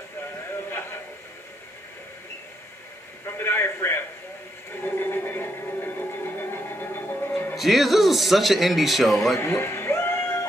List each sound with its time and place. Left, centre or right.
3.3 s a sound: left
7.5 s speech: centre
9.4 s cat: left